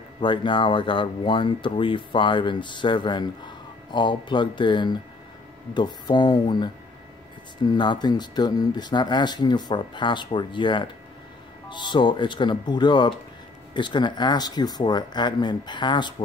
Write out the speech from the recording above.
Right now I got 1, 3, 5, and 7 all plugged in. The phone, it's nothing's done. It's not asking you for a password yet. So it's going to boot up. It's going to ask you for an admin password.